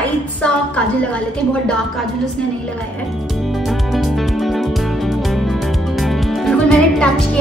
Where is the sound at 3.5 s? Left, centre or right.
Centre.